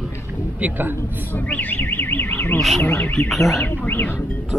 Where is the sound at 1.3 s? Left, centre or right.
Left.